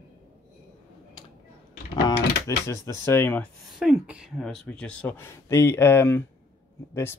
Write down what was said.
And this is the same, I think, as we just saw. The this